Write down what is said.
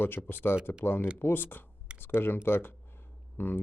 Хочу поставити плавний пуск, скажімо так.